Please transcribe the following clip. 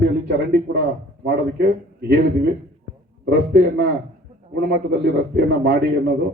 ಚರಂಡಿ ಕೂಡ ಮಾಡೋದಕ್ಕೆ ಹೇಳಿದೀವಿ. ರಸ್ತೆಯನ್ನ ಗುಣಮಟ್ಟದಲ್ಲಿ ರಸ್ತೆಯನ್ನ ಮಾಡಿ ಅನ್ನೋದು.